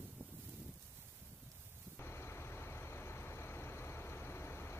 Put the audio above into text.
(no speech)